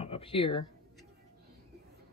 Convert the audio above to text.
Up here.